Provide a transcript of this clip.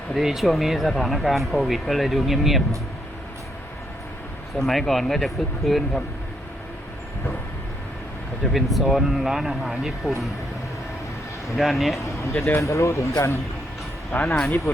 พอดีช่วงนี้สถานการณ์โควิดก็เลยดูเงียบๆหน่อย สมัยก่อนก็จะคึกคืนครับ ก็จะเป็นโซนร้านอาหารญี่ปุ่น อยู่ด้านนี้มันจะเดินทะลุถึงกัน ร้านอาหารญี่ปุ่น